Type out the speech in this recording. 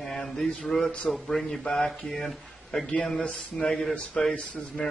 And these roots will bring you back in. Again, this negative space is near.